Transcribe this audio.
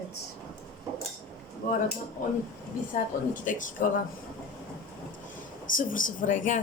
Evet. Bu arada 1 saat 12 dakika olan 00'a gel.